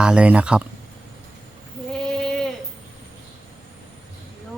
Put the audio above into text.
เลยนะครับ